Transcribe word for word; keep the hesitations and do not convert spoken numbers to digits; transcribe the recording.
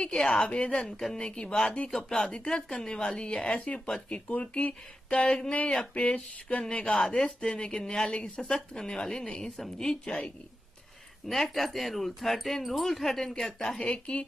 के आवेदन करने की वादी को प्राधिकृत करने वाली या ऐसी उपज की कुर्की करने या पेश करने का आदेश देने के न्यायालय की सशक्त करने वाली नहीं समझी जाएगी। नेक्स्ट आते हैं rule thirteen. Rule thirteen कहता है कि।